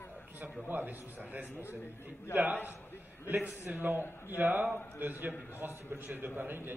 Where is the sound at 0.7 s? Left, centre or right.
Right.